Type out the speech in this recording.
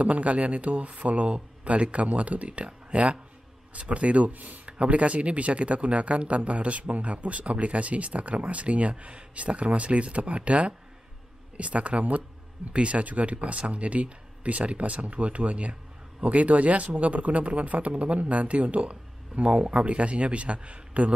Teman kalian itu follow balik kamu atau tidak ya. Seperti itu. Aplikasi ini bisa kita gunakan tanpa harus menghapus aplikasi Instagram aslinya. Instagram asli tetap ada, Instagram Mode bisa juga dipasang, jadi bisa dipasang dua-duanya. Oke, itu aja, semoga berguna bermanfaat teman-teman. Nanti untuk mau aplikasinya bisa download.